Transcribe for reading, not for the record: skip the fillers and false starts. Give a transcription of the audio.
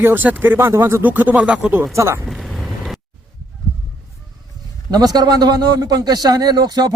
शेतकरी बांधवांचं दुःख तुम्हाला दाखवतो, चला. नमस्कार बांधवांनो, मी पंकज शहाणे, लोकसेवा.